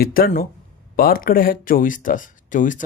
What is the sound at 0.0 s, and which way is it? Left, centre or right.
Speech, left.